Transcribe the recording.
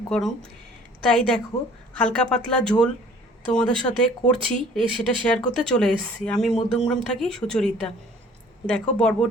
গরম, তাই দেখো হালকা পাতলা ঝোল তোমাদের সাথে করছি, সেটা শেয়ার করতে চলে এসেছি। আমি মধ্যমগ্রাম থাকি, সুচরিতা। দেখো বরবটি।